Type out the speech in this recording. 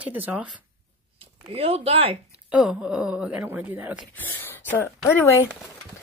Take this off? You'll die. Oh, I don't want to do that. Okay. So, anyway.